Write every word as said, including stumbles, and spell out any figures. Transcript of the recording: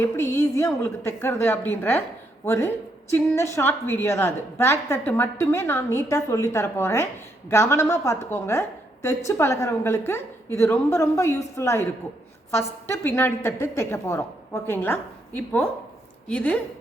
எப்படி ஈஸியாக உங்களுக்கு தைக்கிறது அப்படின்ற ஒரு சின்ன ஷார்ட் வீடியோ தான் அது. பேக் தட்டு மட்டுமே நான் நீட்டாக சொல்லித்தர போகிறேன். கவனமாக பார்த்துக்கோங்க. தைச்சு பழகிறவங்களுக்கு இது ரொம்ப ரொம்ப யூஸ்ஃபுல்லாக இருக்கும். ஃபஸ்ட்டு பின்னாடி தட்டு தைக்க போகிறோம், ஓகேங்களா? இப்போது இது.